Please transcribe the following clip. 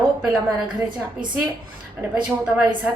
પહેલાં મારા ઘરે ચા પીશી અને પછી હું તમારી સાથે.